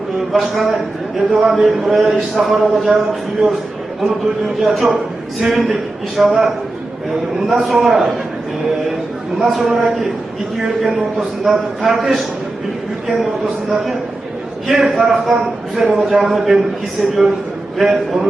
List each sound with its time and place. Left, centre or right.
0.2 s a man's voice: centre
7.4 s a man's voice: centre
9.4 s a man's voice: centre
13.7 s a man's voice: centre